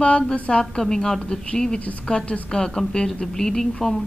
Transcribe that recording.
Bark, the sap coming out of the tree which is cut as compared to the bleeding form of